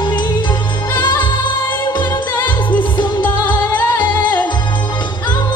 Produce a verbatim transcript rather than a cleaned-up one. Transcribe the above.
Me. I wanna dance with somebody. I